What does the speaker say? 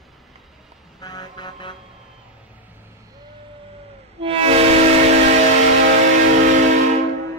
(no speech)